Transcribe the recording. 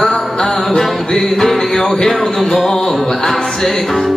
I won't be needing your hero no more. I say.